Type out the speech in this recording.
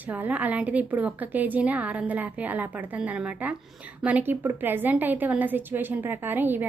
వాళ్ళం. అలాంటిది ఇప్పుడు ఒక్క కేజీనే 650 అలా పడుతుంది అనమాట. మనకి ఇప్పుడు ప్రజెంట్ అయితే ఉన్న సిచ్యువేషన్ ప్రకారం ఇవి.